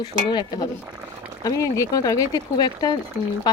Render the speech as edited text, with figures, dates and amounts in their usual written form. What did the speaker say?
সুন্দর একটা হবে। আমি যে কোনো তরকারিতে খুব একটা।